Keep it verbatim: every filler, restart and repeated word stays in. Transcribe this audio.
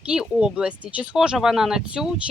Області. Чи схожа вона на цю, чи